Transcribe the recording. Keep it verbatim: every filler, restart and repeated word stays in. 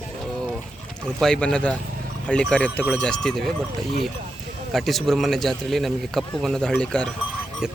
ಆ, ರೂಪಾಯಿ ಬಣ್ಣದ ಹಳ್ಳಿಕಾರ್ ಎತ್ತುಗಳು ಜಾಸ್ತಿ ಇದ್ದಾವೆ. ಬಟ್ ಈ ಘಾಟಿ ಸುಬ್ರಹ್ಮಣ್ಯ ಜಾತ್ರೆಯಲ್ಲಿ ನಮಗೆ ಕಪ್ಪು ಬಣ್ಣದ ಹಳ್ಳಿಕಾರ್. ಎತ್ತು.